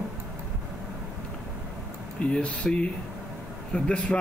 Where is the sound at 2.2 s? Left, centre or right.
Left.